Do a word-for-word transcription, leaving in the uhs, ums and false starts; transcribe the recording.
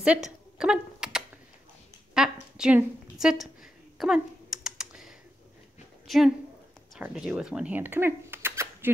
Sit. Come on. Ah, June, sit. Come on. June. It's hard to do with one hand. Come here. June.